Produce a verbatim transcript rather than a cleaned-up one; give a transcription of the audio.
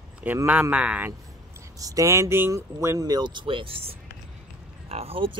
In my mind, standing windmill twists. I hope.